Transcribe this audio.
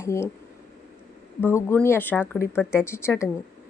ही बहुगुणी अशा कढीपत्त्याची चटणी.